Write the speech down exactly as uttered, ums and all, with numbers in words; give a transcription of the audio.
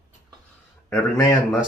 Every man must